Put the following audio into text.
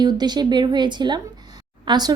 উদ্দেশ্যে বের হয়েছিলাম। আসর।